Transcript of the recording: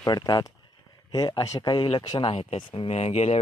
पडतात. हे असे काही लक्षण आहेत त्याचे. गेल्या.